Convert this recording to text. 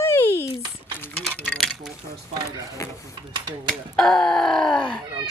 Guys!